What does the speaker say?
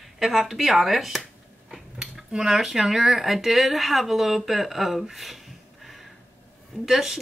If I have to be honest, when I was younger, I did have a little bit of this.